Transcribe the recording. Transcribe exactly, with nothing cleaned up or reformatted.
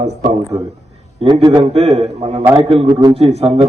వస్తూ ఉంటుంది. ఏంటిదంటే మన నాయకుల గురించి ఈ సందర్భ.